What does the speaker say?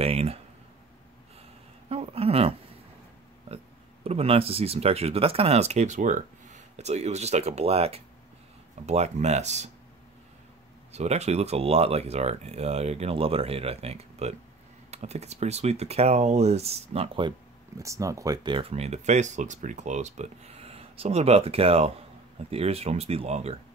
Bane. I don't know. It would have been nice to see some textures, but that's kind of how his capes were. It's like it was just like a black mess. So it actually looks a lot like his art. You're gonna love it or hate it, I think. But I think it's pretty sweet. The cowl is not quite, it's not quite there for me. The face looks pretty close, but something about the cowl, like the ears should almost be longer.